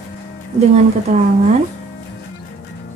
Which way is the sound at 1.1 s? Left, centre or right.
Right.